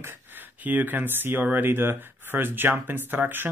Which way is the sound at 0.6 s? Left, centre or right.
Right.